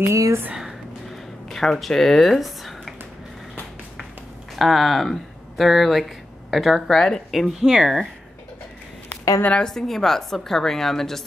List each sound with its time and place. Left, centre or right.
1.5 s speech: centre
4.6 s a woman's voice: centre
9.1 s a sound: left
9.6 s a woman's voice: centre